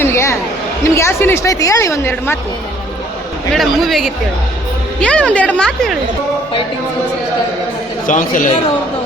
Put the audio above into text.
ನಿಮ್ಗೆ ಯಾವ ಸೀನ್ ಇಷ್ಟ ಆಯ್ತು ಹೇಳಿ ಒಂದೆರಡು ಮಾತು. ಮೇಡಮ್, ಮೂವಿ ಹೇಗಿತ್ತು ಹೇಳಿ, ಹೇಳಿ ಒಂದೆರಡು ಮಾತು ಹೇಳಿ. ಸಾಂಗ್ಸ್ ಎಲ್ಲ ಹೇಗಿದೆ?